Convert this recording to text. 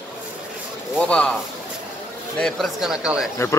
Опа! Не е прскана, Кале. Не.